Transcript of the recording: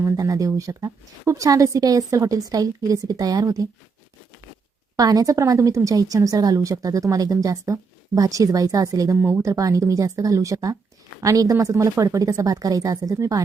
बनवून त्यांना देऊ शकता. खूप छान रेसिपी आहे, अस्सल हॉटेल स्टाईल ही रेसिपी तयार होते. पाण्याचं प्रमाण तुम्ही तुमच्या इच्छेनुसार घालू शकता. जर तुम्हाला एकदम जास्त भात शिजवायचा असेल, एकदम मऊ, तर पाणी तुम्ही जास्त घालू शकता आणि एकदम असं तुम्हाला फडफडीत असा भात करायचा असेल तर तुम्ही पाणी.